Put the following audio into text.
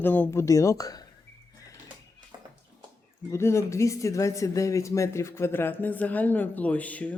Йдемо в будинок. Будинок 229 метрів квадратних загальною площею.